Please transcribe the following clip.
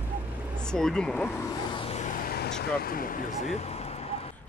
Soydum onu. Çıkarttım o yazıyı.